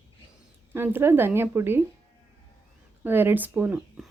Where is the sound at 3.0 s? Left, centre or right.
Centre.